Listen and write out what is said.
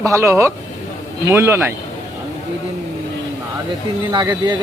ভালো হোক, মূল্য নাই। আমি 2 দিন আগে, 3 দিন আগে দিয়ে।